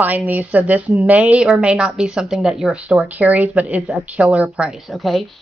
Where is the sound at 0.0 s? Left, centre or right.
Right.